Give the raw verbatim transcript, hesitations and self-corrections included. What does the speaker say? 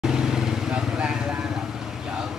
Rồi la la là vợ.